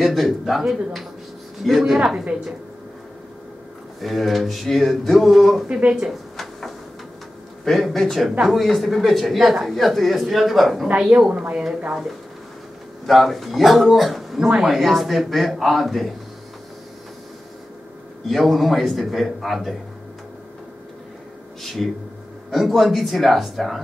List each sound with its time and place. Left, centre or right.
0.0 s a man's voice: centre
4.0 s a man's voice: centre
5.7 s speech: right
6.3 s a sound: centre
7.6 s a man's voice: centre
18.3 s a man's voice: centre
21.6 s a man's voice: centre